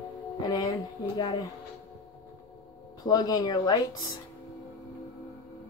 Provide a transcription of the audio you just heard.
And then you gotta plug in your lights.